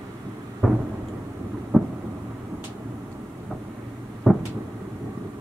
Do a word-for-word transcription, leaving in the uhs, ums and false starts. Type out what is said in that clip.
(no speech)